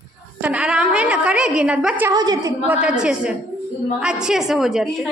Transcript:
तन आराम है ना, करेगी ना बच्चा हो जाते बहुत अच्छे से हो जाते।